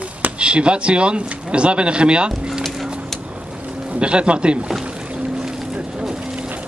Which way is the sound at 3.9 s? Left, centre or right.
Right.